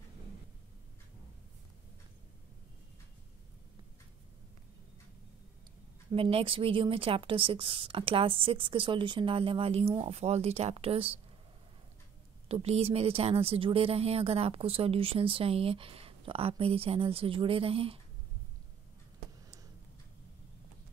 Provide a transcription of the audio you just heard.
मैं next video में chapter 6 class 6 के सॉल्यूशन डालने वाली हूँ of all the chapters. तो प्लीज़ मेरे चैनल से जुड़े रहें। अगर आपको सॉल्यूशंस चाहिए तो आप मेरे चैनल से जुड़े रहें।